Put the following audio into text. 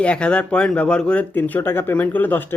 1000 point ব্যবহার করে 300 টাকা পেমেন্ট করলে 10 টাকা।